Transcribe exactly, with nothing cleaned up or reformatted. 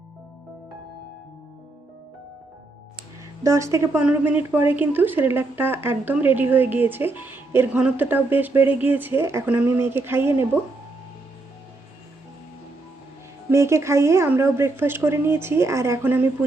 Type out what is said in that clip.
দশ থেকে পনেরো মিনিট পরে কিন্তু সেরেলাকটা একদম রেডি হয়ে গিয়েছে। এর ঘনত্বটাও বেশ বেড়ে গিয়েছে। এখন আমি মেয়েকে খাইয়ে নেব। মেয়েকে খাইয়ে আমরাও ব্রেকফাস্ট করে নিয়েছি। আর এখন আমি।